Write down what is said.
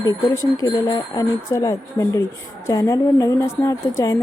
Decoration केलेलं आहे. आणि चला मंडळी, चॅनलवर नवीन असणार तर चॅनल.